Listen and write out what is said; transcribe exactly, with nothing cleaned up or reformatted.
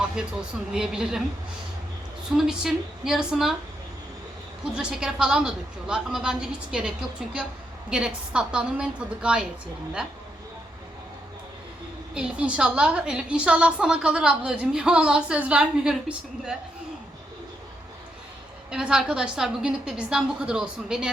Afiyet olsun diyebilirim. Sunum için yarısına pudra şekeri falan da döküyorlar. Ama bence hiç gerek yok çünkü gereksiz tatlandırmayın, tadı gayet yerinde. Elif inşallah, Elif inşallah sana kalır ablacığım. Ya vallahi söz vermiyorum şimdi. Evet arkadaşlar, bugünlük de bizden bu kadar olsun. Beni